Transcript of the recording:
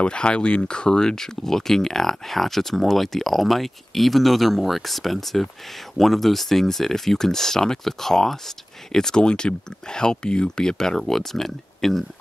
I would highly encourage looking at hatchets more like the Almike, even though they're more expensive. One of those things that if you can stomach the cost, it's going to help you be a better woodsman in